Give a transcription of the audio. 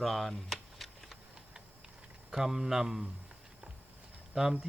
ราณ คำนำ ตามท